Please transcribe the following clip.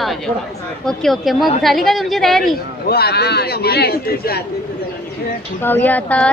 Okay okay, मग झाली का तुमची तयारी? पाहूया आता.